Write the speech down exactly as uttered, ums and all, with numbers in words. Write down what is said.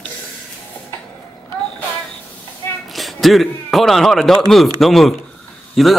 Dude, hold on, hold on. Don't move, don't move. You look